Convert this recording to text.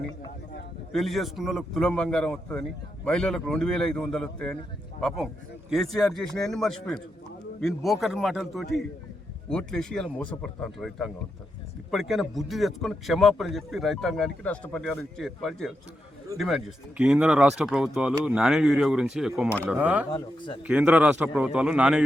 పెళ్లి చేసుకున్న వాళ్ళకు తులం బంగారం వస్తుందని, మహిళలకు 2500 వస్తాయని పాపం కేసీఆర్ చేసినవన్నీ మర్చిపోయారు. వీని బోకర్ మాటలతోటి ఓట్లేసి ఇలా మోసపడతారు రైతాంగం అంతా. ఇప్పటికైనా బుద్ధి తెచ్చుకొని క్షమాపణ చెప్పి రైతాంగానికి నష్టపరిహారం ఇచ్చే ఏర్పాటు చేయవచ్చు డిమాండ్ చేస్తుంది. కేంద్ర రాష్ట్ర ప్రభుత్వాలు నానో యూరియా గురించి ఎక్కువ మాట్లాడుతారు. కేంద్ర రాష్ట్ర ప్రభుత్వాలు నానో.